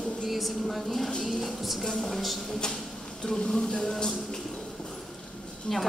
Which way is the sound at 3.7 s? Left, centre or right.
Left.